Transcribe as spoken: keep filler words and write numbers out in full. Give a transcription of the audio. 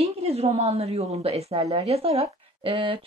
İngiliz romanları yolunda eserler yazarak e,